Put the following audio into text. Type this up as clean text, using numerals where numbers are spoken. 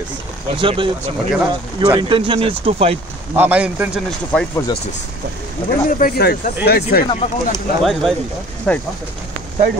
ఓకేనా? Your intention is to fight. My intention is to fight for justice. Side.